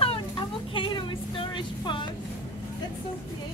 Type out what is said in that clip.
An avocado storage pot. That's so creative.